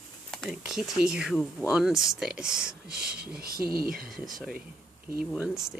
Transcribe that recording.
A kitty who wants this. He wants